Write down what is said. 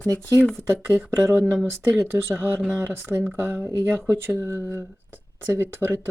В таких природному стилі дуже гарна рослинка. І я хочу це відтворити.